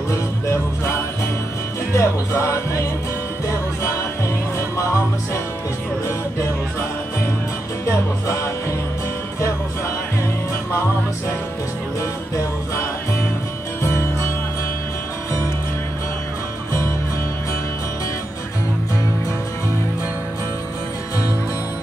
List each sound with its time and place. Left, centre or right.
0.1 s music: left
7.9 s music: left